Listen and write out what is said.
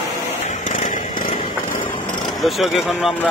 দর্শক, এখন আমরা